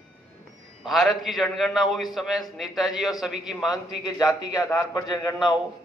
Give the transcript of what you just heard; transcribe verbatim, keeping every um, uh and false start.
भारत की जनगणना हो। इस समय नेताजी और सभी की मांग थी कि जाति के आधार पर जनगणना हो।